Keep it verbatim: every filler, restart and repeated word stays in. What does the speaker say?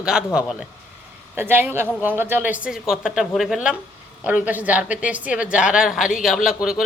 গা ধোয়া বলে। তা যাই হোক, এখন গঙ্গার জল এসছে, কর্তারটা ভরে ফেললাম। আর ওই পাশে জার পেতে এসছি। এবার জার আর হাঁড়ি গাবলা করে করে।